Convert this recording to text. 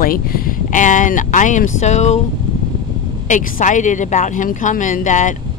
And I am so excited about him coming that